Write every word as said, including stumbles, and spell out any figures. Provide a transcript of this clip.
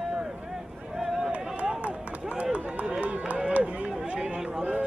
One game, you're changing rules.